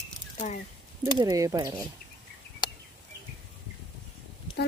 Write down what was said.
ഇത് ചെറിയ പയറുകൾ.